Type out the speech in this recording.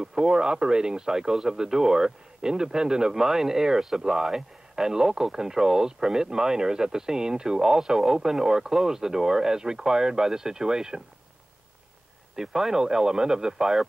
4 operating cycles of the door, independent of mine air supply, and local controls permit miners at the scene to also open or close the door as required by the situation. The final element of the fire